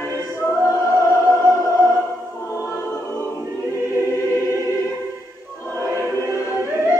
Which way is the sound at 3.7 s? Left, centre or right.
Right.